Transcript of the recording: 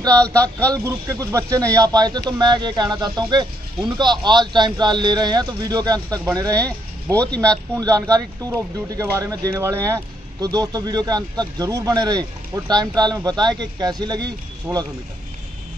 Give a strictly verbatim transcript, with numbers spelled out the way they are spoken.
Trial था, कल group के कुछ बच्चे नहीं आ पाए थे, तो मैं ये कहना चाहता हूँ कि उनका आज टाइम ट्रायल ले रहे हैं, तो वीडियो के अंत तक बने रहें। बहुत ही महत्वपूर्ण जानकारी tour of duty के बारे में देने वाले हैं, तो दोस्तों वीडियो के अंत तक जरूर बने रहें और टाइम ट्रायल में बताएं कि कैसी लगी सोलह सौ मीटर।